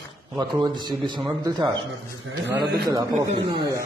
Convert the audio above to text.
La courroie distribution ما بدلتهاش. أنا بدلها profil.